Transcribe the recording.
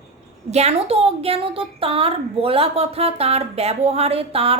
জ্ঞানত অজ্ঞানত তার বলা কথা, তার ব্যবহারে, তার